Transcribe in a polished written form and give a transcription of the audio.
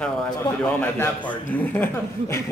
How I do all my deals. That part.